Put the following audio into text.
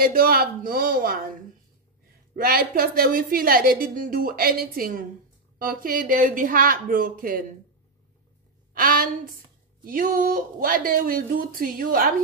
They don't have no one, right? Plus they will feel like they didn't do anything, okay? They will be heartbroken. And you, what they will do to you, I'm